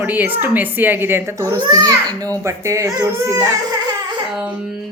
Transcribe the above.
ನೋಡಿ ಎಷ್ಟು ಮೆಸ್ಸಿಯಾಗಿದೆ ಅಂತ ತೋರಿಸ್ತೀನಿ. ಇನ್ನು ಬಟ್ಟೆ ಜೋಡಿಸಿಲ್ಲ.